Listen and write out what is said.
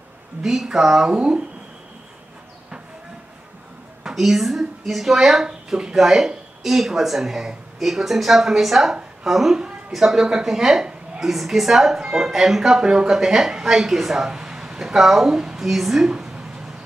The cow is, is क्यों आया? क्योंकि गाय एक वचन है। एक वचन के साथ हमेशा हम किसका प्रयोग करते हैं? इज के साथ, और एम का प्रयोग करते हैं आई के साथ। The cow is.